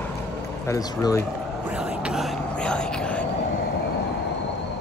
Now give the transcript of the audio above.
That is really, really good, really good.